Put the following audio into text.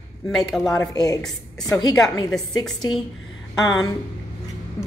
Make a lot of eggs. So he got me the 60.